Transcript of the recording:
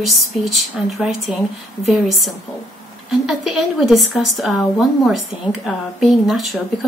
Speech and writing very simple. And at the end, we discussed one more thing, being natural, because